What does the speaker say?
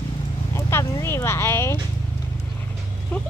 Anh cầm cái gì vậy?